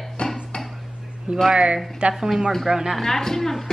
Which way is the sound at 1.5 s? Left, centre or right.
Right.